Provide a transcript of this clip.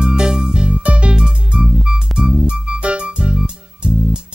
(no speech)